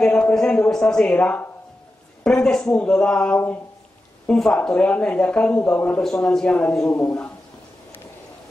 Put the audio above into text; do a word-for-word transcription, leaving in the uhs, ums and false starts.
Che rappresento questa sera prende spunto da un, un fatto realmente accaduto a una persona anziana di Sulmona.